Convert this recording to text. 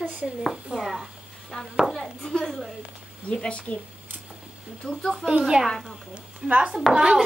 Ja. Ja, dat is leuk. Jip en Skip. Dat doe ik toch wel een aardappel. Waar is de blauw?